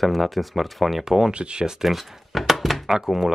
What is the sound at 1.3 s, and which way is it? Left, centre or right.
Speech, right.